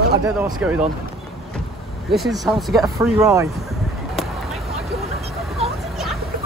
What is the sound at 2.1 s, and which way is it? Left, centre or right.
Speech, centre.